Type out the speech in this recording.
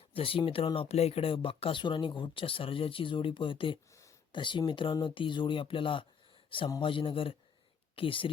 जशी मित्रांनो आपल्या इकडे बक्कासूर आणि घोटच्या सर्जाची जोडी पळते, तशी मित्रांनो ती जोडी आपल्याला संभाजीनगर केसरी.